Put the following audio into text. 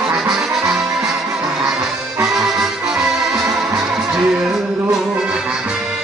Quiero.